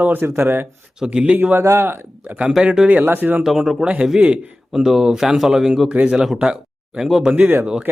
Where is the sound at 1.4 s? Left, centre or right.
Right.